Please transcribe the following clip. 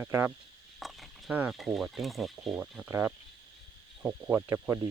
นะครับ 5 ขวดถึง 6 ขวดนะครับ 6 ขวดจะพอดี